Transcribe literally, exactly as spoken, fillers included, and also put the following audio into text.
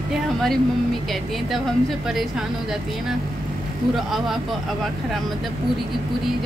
ये हमारी मम्मी कहती हैं, तब हमसे परेशान हो जाती है ना, पूरा हवा को हवा खराब, मतलब पूरी की पूरी।